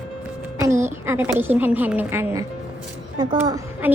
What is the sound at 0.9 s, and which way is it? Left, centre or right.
A woman's voice, centre.